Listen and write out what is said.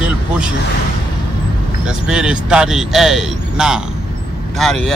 Still pushing. The speed is 38 now. 38.